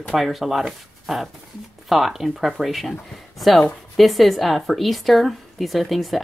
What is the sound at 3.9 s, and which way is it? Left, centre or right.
A woman's voice, centre.